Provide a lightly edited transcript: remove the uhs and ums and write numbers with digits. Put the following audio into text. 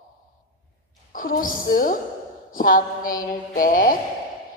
Cross 4분의 1 back.